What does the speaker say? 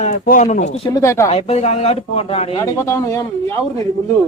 పో అను నువ్వు. First cell తేట. అయిపోయింది కాదు కాబట్టి పో అంటా. ఆడికి పోతావు నువ్వు? ఏం యా ఊరు నీది ముందు?